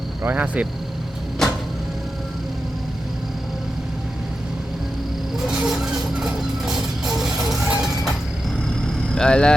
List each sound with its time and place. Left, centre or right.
0.3 s speech: right
1.4 s vehicle: centre
5.5 s music: centre
9.1 s speech: centre